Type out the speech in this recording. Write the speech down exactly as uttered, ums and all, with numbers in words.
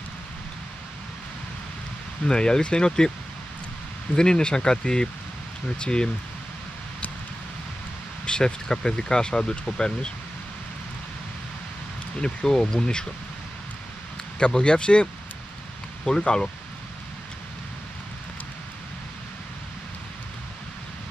Ναι, η αλήθεια είναι ότι δεν είναι σαν κάτι έτσι ψεύτικα παιδικά σάντουιτς που παίρνεις. Είναι πιο βουνίσιο. Και από γεύση, πολύ καλό.